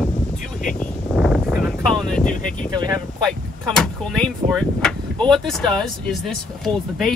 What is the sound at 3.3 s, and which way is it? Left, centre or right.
Speech, centre.